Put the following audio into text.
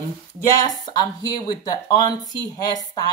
Yes, I'm here with the auntie hairstylist.